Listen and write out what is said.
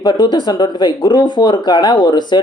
இப்போ 2025 குரூப் 4க்கான ஒரு செட்.